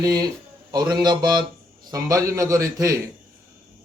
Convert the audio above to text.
औरंगाबाद, संभाजीनगर येथे.